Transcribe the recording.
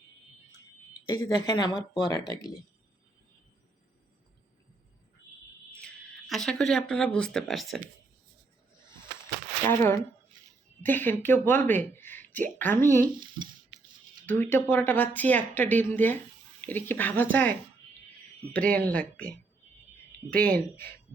এই যে দেখেন আমার পরাটাগুলি, আশা করি আপনারা বুঝতে পারছেন। কারণ দেখেন কেউ বলবে যে আমি দুইটা পরোটা পাচ্ছি একটা ডিম দিয়ে, এটা কি ভাবা যায়? ব্রেন লাগবে, ব্রেন।